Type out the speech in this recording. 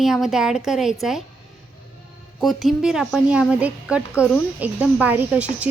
यामध्ये ॲड करायचं आहे. कोथिंबीर आपण यामध्ये कट करून एकदम बारीक अशी.